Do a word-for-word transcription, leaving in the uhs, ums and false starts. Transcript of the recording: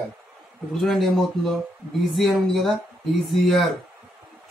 ఇప్పుడు చూడండి ఏమవుతుందో, బిజీ అని ఉంది కదా, బిజియర్.